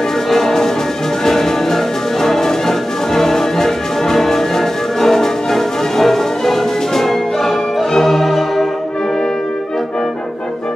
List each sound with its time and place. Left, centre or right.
0.3 s music: centre